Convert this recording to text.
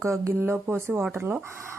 గిన్నెలో పోసి వాటర్లో.